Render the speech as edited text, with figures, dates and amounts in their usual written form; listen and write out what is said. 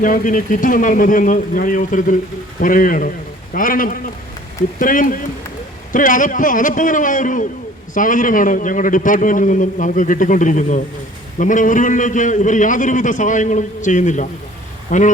ഞങ്ങൾക്ക് ഇനി കിറ്റ് തന്നാൽ മതിയെന്ന് ഞാൻ ഈ അവസരത്തിൽ പറയുകയാണ്. കാരണം ഇത്രയും ഇത്രയും അധപ്പതനമായ ഒരു സാഹചര്യമാണ് ഞങ്ങളുടെ ഡിപ്പാർട്ട്മെന്റിൽ നിന്നും നമുക്ക് കിട്ടിക്കൊണ്ടിരിക്കുന്നത്. നമ്മുടെ ഊരുകളിലേക്ക് ഇവർ യാതൊരുവിധ സഹായങ്ങളും ചെയ്യുന്നില്ല. അതിനുള്ള.